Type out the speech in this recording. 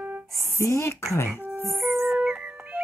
Secrets.